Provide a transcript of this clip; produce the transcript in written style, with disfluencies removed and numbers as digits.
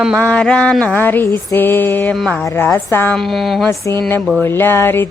મારા નારી છે. મારા સામું હસીને બોલ્યા.